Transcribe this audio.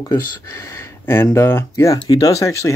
And yeah, he does actually